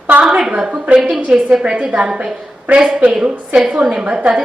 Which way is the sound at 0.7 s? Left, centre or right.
Right.